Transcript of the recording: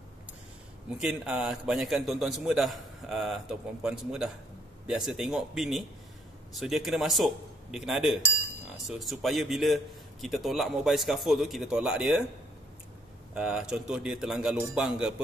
Mungkin kebanyakan tuan-tuan semua dah atau puan-puan semua dah biasa tengok pin ni. So dia kena masuk, dia kena ada. So supaya bila kita tolak mobile scaffold tu, kita tolak dia. Contoh dia terlanggar lubang ke apa.